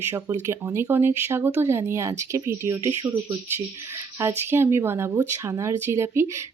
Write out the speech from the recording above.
সকলকে অনেক অনেক স্বাগত জানিয়ে আজকে ভিডিওটি শুরু করছি। আজকে আমি বানাবো ছানার জিলাপি।